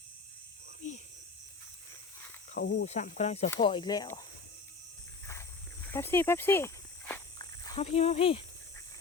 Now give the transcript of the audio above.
เขาหูซ้ำกำลังเสือพ่ออีกแล้ว แป๊บซี่แป๊บซี่ มาพี่มาพี่